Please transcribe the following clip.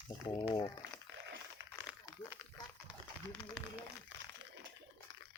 โอ้โห